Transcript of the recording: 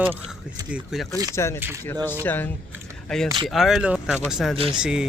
Si Kuya Christian, ito si Kuya Christian. Ayun si Arlo. Tapos na doon si